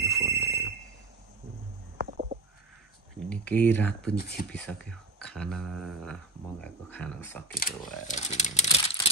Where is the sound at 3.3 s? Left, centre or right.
Centre.